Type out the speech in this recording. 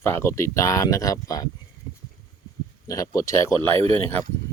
ฝากกดติดตามนะครับ ฝาก นะครับ กดแชร์กดไลค์ไว้ด้วยนะครับ